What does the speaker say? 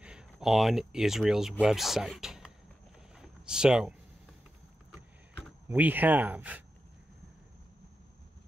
on Israel's website. So, we have